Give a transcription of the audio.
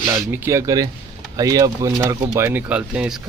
लाजमी किया करें। आइए अब नर को बाहर निकालते हैं इसका।